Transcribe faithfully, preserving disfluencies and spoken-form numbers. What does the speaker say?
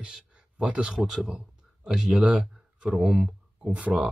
Wat is God se wil? As julle vir hom kom vra.